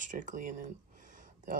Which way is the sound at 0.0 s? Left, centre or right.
Right.